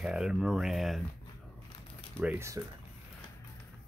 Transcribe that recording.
Catamaran racer.